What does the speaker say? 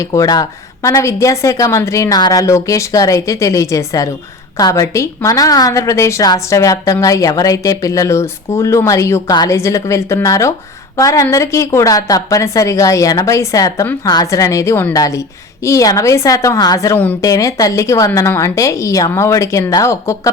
కూడా మన విద్యాశాఖ మంత్రి నారా లోకేష్ గారు అయితే తెలియజేశారు. కాబట్టి మన ఆంధ్రప్రదేశ్ రాష్ట్ర వ్యాప్తంగా ఎవరైతే పిల్లలు స్కూళ్ళు మరియు కాలేజీలకు వెళ్తున్నారో వారందరికీ కూడా తప్పనిసరిగా 80% హాజరు అనేది ఉండాలి. ఈ 80% హాజరు ఉంటేనే తల్లికి వందనం అంటే ఈ అమ్మఒడి కింద ఒక్కొక్క